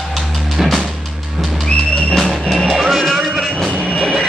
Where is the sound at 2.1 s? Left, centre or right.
Centre.